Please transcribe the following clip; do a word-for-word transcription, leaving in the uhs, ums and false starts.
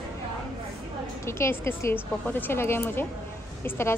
ठीक है। इसके स्लीव्स बहुत अच्छे लगे मुझे इस तरह।